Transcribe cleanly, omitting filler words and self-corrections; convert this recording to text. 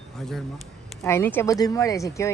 હજારમાં. હા, નીચે બધું મળે છે. કયો.